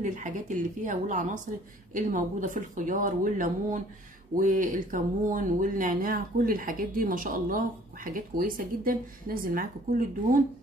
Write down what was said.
الحاجات اللي فيها والعناصر اللي موجودة في الخيار والليمون والكمون والنعناع، كل الحاجات دي ما شاء الله حاجات كويسة جدا. نزل معاكم كل الدهون.